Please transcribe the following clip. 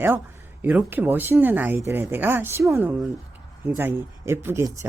이렇게 멋있는 아이들에다가 심어 놓으면 굉장히 예쁘겠죠.